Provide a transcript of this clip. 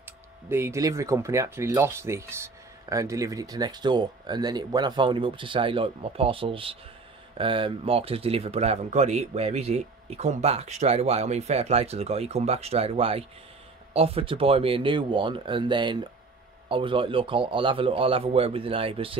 The delivery company actually lost this and delivered it to next door. And then when I phoned him up to say, like, my parcel's marked as delivered, but I haven't got it, where is it? He come back straight away. I mean, fair play to the guy. He come back straight away, offered to buy me a new one, and then I was like, look, I'll have a look, I'll have a word with the neighbours,